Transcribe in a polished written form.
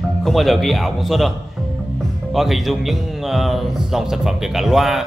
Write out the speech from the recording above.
Không bao giờ ghi ảo công suất đâu. Có hình dung những dòng sản phẩm kể cả loa.